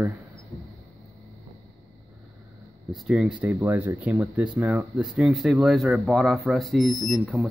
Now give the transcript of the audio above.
The steering stabilizer came with this mount. The steering stabilizer I bought off Rusty's. It didn't come with